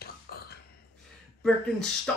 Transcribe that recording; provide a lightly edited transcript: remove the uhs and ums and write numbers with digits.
Birkenstock.